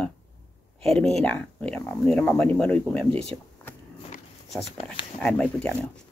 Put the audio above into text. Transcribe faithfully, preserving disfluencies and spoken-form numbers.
Hermina. Nu era mamă, nu era mama nimănui, cum i-am zis eu. S-a supărat. Aia nu mai puteam eu.